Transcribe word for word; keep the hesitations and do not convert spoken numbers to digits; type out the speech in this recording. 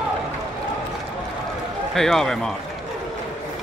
Hei A V Maa.